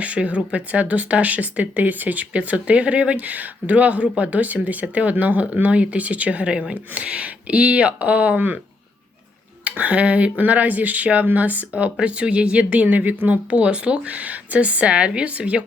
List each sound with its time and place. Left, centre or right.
0.0 s speech: right
9.6 s speech: right